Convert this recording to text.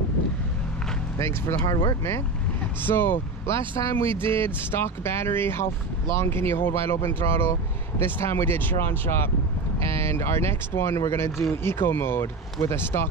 Thanks for the hard work, man. So last time we did stock battery, how long can you hold wide open throttle? This time we did Chiron Shop, and our next one we're gonna do eco mode with a stock